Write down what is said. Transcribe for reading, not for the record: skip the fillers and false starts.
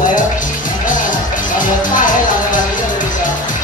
วยครับ มาเดินป้ายให้เราในวันนี้เลยทีเดียว